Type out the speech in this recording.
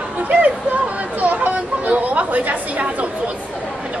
你可以知道他们做，他们我要回家试一下他这种坐姿，太久。